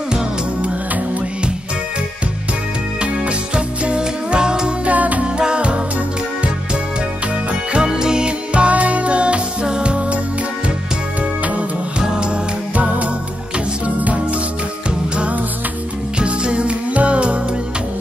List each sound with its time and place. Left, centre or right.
3.0 s music: right
4.8 s music: right
5.2 s music: right
7.7 s music: right
12.0 s music: right
12.7 s music: right